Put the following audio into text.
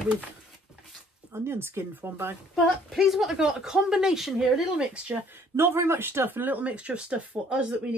With onion skin for one bag. But please, what I got, a combination here, a little mixture, not very much stuff, a little mixture of stuff for us that we